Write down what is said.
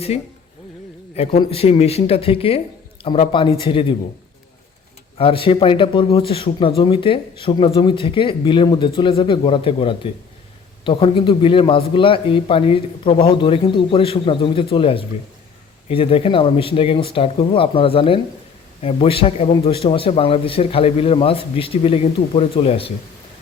এখন সেই মেশিনটা থেকে আমরা পানি ছেড়ে দিব, আর সেই পানিটা পড়বে হচ্ছে শুকনা জমিতে। শুকনা জমি থেকে বিলের মধ্যে চলে যাবে গড়াতে গড়াতে। তখন কিন্তু বিলের মাছগুলা এই পানির প্রবাহ ধরে কিন্তু উপরে শুকনা জমিতে চলে আসবে। এই যে দেখেন, আমরা মেশিনটাকে এখন স্টার্ট করব। আপনারা জানেন বৈশাখ এবং জ্যৈষ্ঠ মাসে বাংলাদেশের খালে বিলের মাছ বৃষ্টি বিলে কিন্তু উপরে চলে আসে।